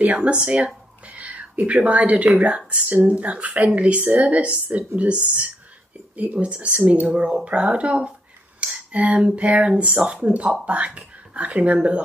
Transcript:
Atmosphere. We provided a relaxed and that friendly service that was something we were all proud of. Parents often popped back. I can remember.